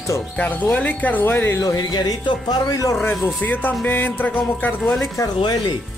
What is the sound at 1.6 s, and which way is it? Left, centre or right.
Speech, left.